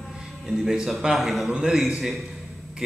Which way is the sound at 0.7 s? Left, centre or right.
Centre.